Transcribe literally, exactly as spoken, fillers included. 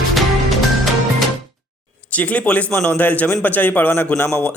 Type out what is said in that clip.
ચીખલી પોલીસમાં નોંધાયેલ જમીન પચાવી પાડવાના ગુનામાં.